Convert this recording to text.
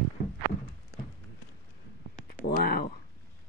Wow.